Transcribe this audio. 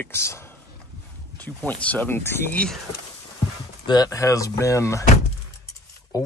2.7T that has been.